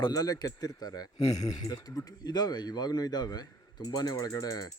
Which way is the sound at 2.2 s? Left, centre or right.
Left.